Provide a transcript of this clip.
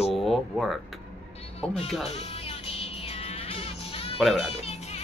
Work. Oh my God. Whatever I do.